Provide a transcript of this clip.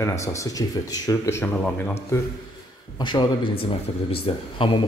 Ən əsası keyfiyyətli iş görüb, döşəmə laminatdır. Aşağıda birinci mərtəbədə bizdə hamam.